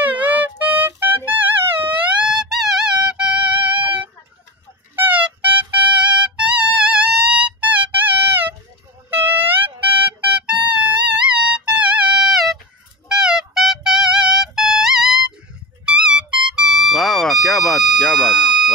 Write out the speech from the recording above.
वाह वाह, क्या बात, क्या बात।